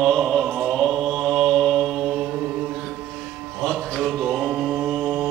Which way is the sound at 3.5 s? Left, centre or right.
Centre.